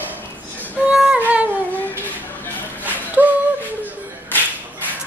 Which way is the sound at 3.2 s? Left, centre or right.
Right.